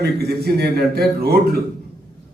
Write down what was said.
మీకు తెలిసింది ఏంటంటే రోడ్లు.